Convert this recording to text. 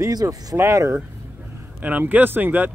These are flatter, and I'm guessing that